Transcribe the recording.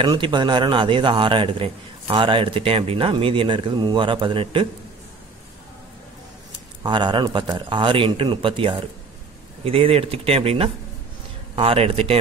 216 நான் அதே தான் ஆறாக எடுக்கிறேன். ஆறாக எடுத்துட்டேன் அப்படின்னா மீதி என்ன இருக்குது? மூவாறா 18, ஆறு ஆறா 36, 6 இன்ட்டு 36. இதே இதை எடுத்துக்கிட்டேன் அப்படின்னா 6 எடுத்துட்டேன்.